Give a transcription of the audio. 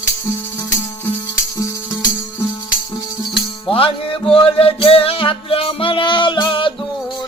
पाणी बोलते आपल्या मनाला दूध.